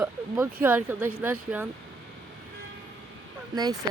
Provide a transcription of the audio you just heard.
Bakıyor arkadaşlar şu an. Neyse.